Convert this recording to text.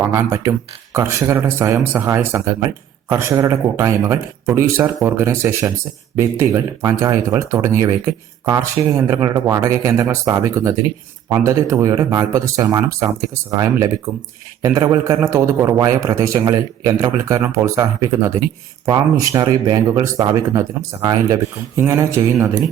വാങ്ങാൻ പറ്റും. കർഷകരുടെ സ്വയം സഹായ സംഘങ്ങൾ, കർഷകരുടെ കൂട്ടായ്മകൾ, പ്രൊഡ്യൂസർ ഓർഗനൈസേഷൻസ്, വ്യക്തികൾ, പഞ്ചായത്തുകൾ തുടങ്ങിയവയ്ക്ക് കാർഷിക യന്ത്രങ്ങളുടെ വാടക കേന്ദ്രങ്ങൾ സ്ഥാപിക്കുന്നതിന് പദ്ധതി തുകയുടെ 40% സാമ്പത്തിക സഹായം ലഭിക്കും. യന്ത്രവൽക്കരണ തോത് കുറവായ പ്രദേശങ്ങളിൽ യന്ത്രവൽക്കരണം പ്രോത്സാഹിപ്പിക്കുന്നതിന് ഫാം മെഷീനറി ബാങ്കുകൾ സ്ഥാപിക്കുന്നതിനും സഹായം ലഭിക്കും. ഇങ്ങനെ ചെയ്യുന്നതിന്